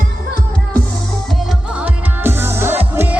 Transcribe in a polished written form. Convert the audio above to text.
ไม่ลงคอยนะ